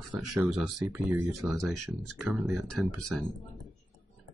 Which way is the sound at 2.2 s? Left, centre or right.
Centre.